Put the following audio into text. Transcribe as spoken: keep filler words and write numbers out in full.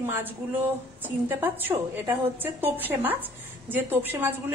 মাছগুলো চিনতে পারছো? এটা হচ্ছে তোপসে মাছ। যে তোপসে মাছগুলো।